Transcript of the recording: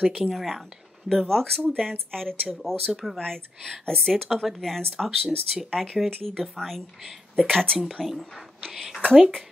Clicking around. The Voxeldance Additive also provides a set of advanced options to accurately define the cutting plane. Click.